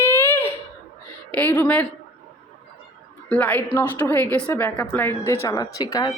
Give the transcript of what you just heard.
এই রুমের লাইট নষ্ট হয়ে গেছে, ব্যাকআপ লাইট দিয়ে চালাচ্ছি কাজ।